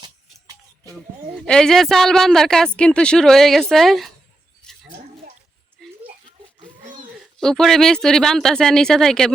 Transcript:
এই যে চাল বান্ধার কাজ কিন্তু শুরু হয়ে গেছে। উপরে মিস্ত্রি বানতাছে আর নিচে থেকে।